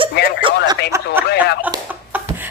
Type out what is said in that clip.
แม่นเขาล่ะเต็มสูบเลยครับ